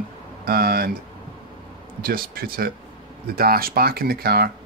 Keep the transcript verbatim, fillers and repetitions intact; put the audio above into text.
And just put it, the dash back in the car.